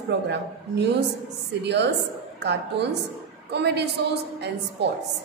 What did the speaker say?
Program, news, serials, cartoons, comedy shows and sports.